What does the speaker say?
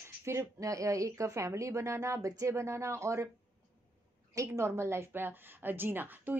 फिर एक फैमिली बनाना, बच्चे बनाना और एक नॉर्मल लाइफ पे जीना। तो।